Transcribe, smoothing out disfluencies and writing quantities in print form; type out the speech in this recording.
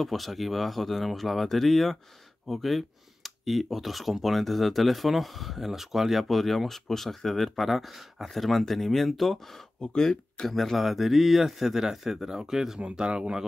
Pues aquí abajo tenemos la batería, ok, y otros componentes del teléfono en los cuales ya podríamos pues acceder para hacer mantenimiento, ok, cambiar la batería, etcétera, etcétera, ok, desmontar alguna cosa.